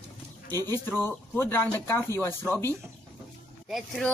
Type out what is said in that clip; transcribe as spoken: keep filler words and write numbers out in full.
It is true. Who drank the coffee was Robbie. That's true.